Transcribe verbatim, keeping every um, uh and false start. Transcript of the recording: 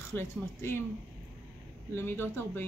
בהחלט מתאים למידות ארבעים.